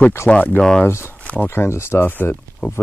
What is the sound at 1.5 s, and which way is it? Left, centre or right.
Speech, left.